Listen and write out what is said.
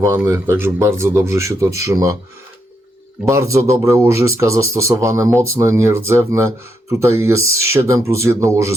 Także bardzo dobrze się to trzyma. Bardzo dobre łożyska zastosowane, mocne, nierdzewne. Tutaj jest 7 plus 1 łożysko.